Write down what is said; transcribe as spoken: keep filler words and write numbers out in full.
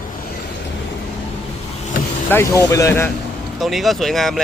ได้โชว์ไปเลยนะ ตรงนี้ก็สวยงาม